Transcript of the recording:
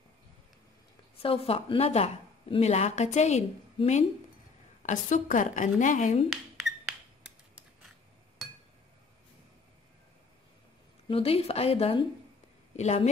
سوف نضع ملعقتين من السكر الناعم. نضيف أيضا إلى.